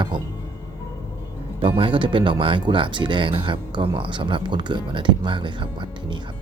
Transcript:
ผม ดอกไม้ก็จะเป็นดอกไม้กุหลาบสีแดงนะครับ ก็เหมาะสำหรับคนเกิดวันอาทิตย์มากเลยครับ วัดที่นี่ครับ